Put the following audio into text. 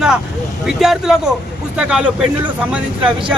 విద్యార్థులకు పుస్తకాలు, పెన్నులు సంబంధించిన విషయాలు.